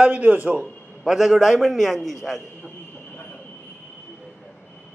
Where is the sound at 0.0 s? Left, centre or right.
Right.